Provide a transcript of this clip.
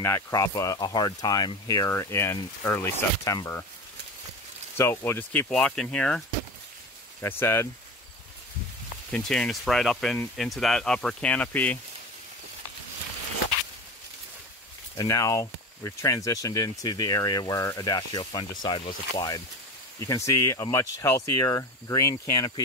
That crop a hard time here in early September. So we'll just keep walking here. Like I said, continuing to spread up into that upper canopy. And now we've transitioned into the area where Adagio fungicide was applied. You can see a much healthier green canopy.